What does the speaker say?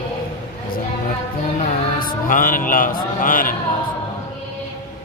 सुभान अल्लाह, सुभान अल्लाह।